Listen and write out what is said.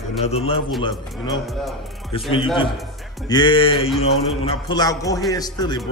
Another level of it, you know? It's when you just, yeah, you know, when I pull out, go ahead and steal it, bro.